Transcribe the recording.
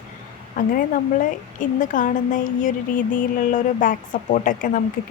അങ്ങനെ നമ്മൾ ഇന്ന് കാണുന്ന ഈ ഒരു രീതിയിലുള്ളൊരു ബാക്ക് സപ്പോർട്ടൊക്കെ നമുക്ക്.